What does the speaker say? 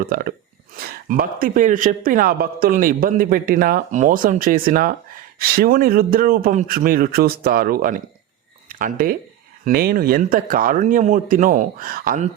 భక్తి పేరు చెప్పి నా భక్తుల్ని ఇబ్బంది పెట్టినా, మోసం చేసినా శివుని రుద్రరూపం మీరు చూస్తారు అని. అంటే నేను ఎంత కారుణ్యమూర్తినో అంత.